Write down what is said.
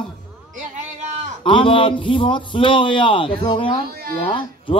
An den Keyboard Florian. Der Florian, ja.